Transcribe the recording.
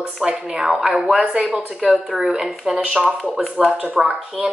Looks like now. I was able to go through and finish off what was left of Rock Candy.